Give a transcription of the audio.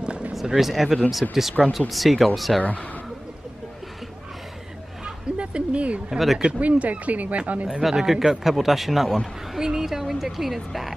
So there is evidence of disgruntled seagulls, Sarah. Never knew how much window cleaning went on in They've had a good go at pebble dashing that one. We need our window cleaners back.